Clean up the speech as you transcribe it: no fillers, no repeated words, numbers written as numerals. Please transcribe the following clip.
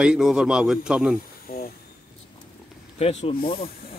Fighting over my wood turning. Oh. Pestle and mortar.